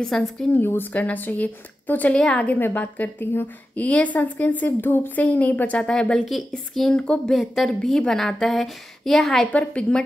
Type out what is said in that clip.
Sunscreen use करना चाहिए। तो चलिए आगे मैं बात करती हूँ। ये सनस्क्रीन सिर्फ धूप से ही नहीं बचाता है बल्कि स्किन को बेहतर भी बनाता है। यह हाइपर पिगमेंट।